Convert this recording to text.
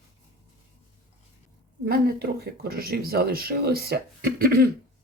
У мене трохи коржів залишилося.